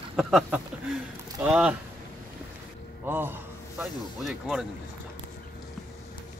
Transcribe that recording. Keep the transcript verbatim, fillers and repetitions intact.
아, 아, 사이즈 어제 그만했는데 진짜.